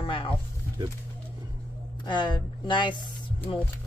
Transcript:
Mouth. Yep. Nice multiple.